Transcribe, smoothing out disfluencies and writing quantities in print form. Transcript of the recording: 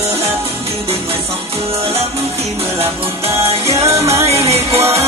Hát như bên ngoài sóng thưa lắm khi mưa làm hồn ta nhớ mãi ngày qua.